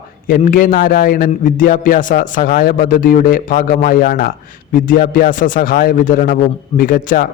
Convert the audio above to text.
NK Narayanan വിദ്യാഭ്യാസ സഹായ പദ്ധതിയുടെ ഭാഗമായാണ് വിദ്യാഭ്യാസ സഹായ വിതരണവും മികച്ച